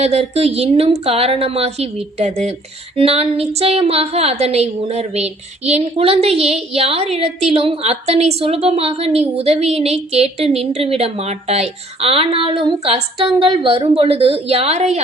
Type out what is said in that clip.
அதற்கு இன்னும் காரணமாகி விட்டது. நான் நிச்சயமாக அதனை உணர்வேன். என் குழந்தையே, யாரிடத்திலும் அத்தனை சுலபமாக நீ உதவியினை கேட்டு நின்றுவிட மாட்டாய். ஆனாலும் கஷ்டங்கள் வரும்பொழுது யாரை